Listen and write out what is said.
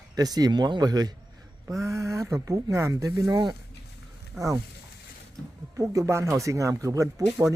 แต่สีม่วงบ่เฮ้ย ป๊าด มันปลูกงามแท้พี่น้อง อ้าว ปลูกอยู่บ้านเฮาสิงามคือเพิ่นปลูกบ่